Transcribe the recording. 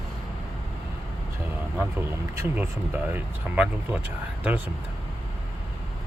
자, 난초 엄청 좋습니다. 산반죽도가 잘 들었습니다.